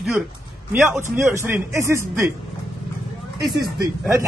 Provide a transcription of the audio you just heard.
Dur 128 SSD. SSD. هاد.